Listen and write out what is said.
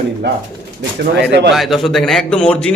দেখছেন অবস্থা ভাই? ভাই দর্শক দেখেন একদম অরিজিনাল।